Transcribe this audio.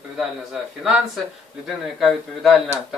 Відповідальна за фінанси, людину, яка відповідальна.